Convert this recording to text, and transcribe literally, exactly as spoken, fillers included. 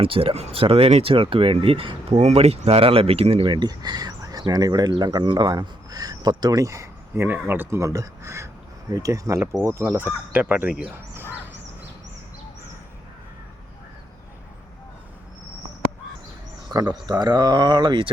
കാണിച്ചു തരാം. ചെറുതേനീച്ചകൾക്ക് വേണ്ടി പൂമ്പൊടി ധാരാളം ലഭിക്കുന്നതിന് വേണ്ടി ഞാനിവിടെ എല്ലാം കണ്ടമാനം പത്ത് മണി ഇങ്ങനെ വളർത്തുന്നുണ്ട്. എനിക്ക് നല്ല പോത്ത് നല്ല സെറ്റപ്പായിട്ട് നിൽക്കുക. കണ്ടോ, ധാരാളം ഈച്ച.